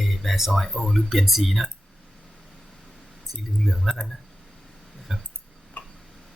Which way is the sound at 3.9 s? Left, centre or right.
Right.